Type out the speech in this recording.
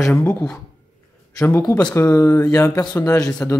J'aime beaucoup. J'aime beaucoup parce qu'il y a un personnage et ça donne